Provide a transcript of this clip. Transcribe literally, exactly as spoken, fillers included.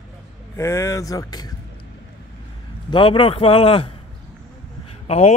E, Zoki. Dobro, hvala. A ovo